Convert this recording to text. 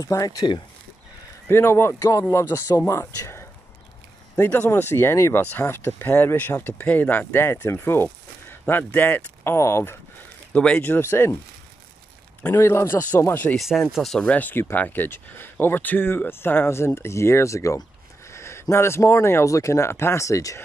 Back to. But you know what? God loves us so much that He doesn't want to see any of us have to perish, have to pay that debt in full. That debt of the wages of sin. I know He loves us so much that He sent us a rescue package over 2,000 years ago. Now, this morning I was looking at a passage.